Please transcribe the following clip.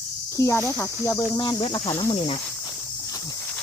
เคลียร์เด้อค่ะ เคลียร์เบิ่งแม่นเบิดละค่ะน้ำมันนี่นะ